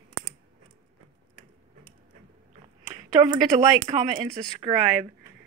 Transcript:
Don't forget to like, comment, and subscribe.